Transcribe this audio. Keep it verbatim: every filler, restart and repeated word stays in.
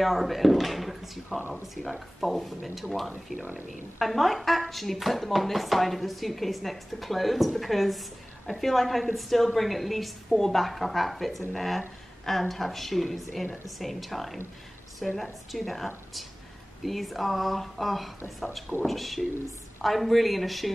Are a bit annoying because you can't obviously like fold them into one, if you know what I mean. I might actually put them on this side of the suitcase next to clothes because I feel like I could still bring at least four backup outfits in there and have shoes in at the same time. So let's do that. These are, oh, they're such gorgeous shoes. I'm really in a shoe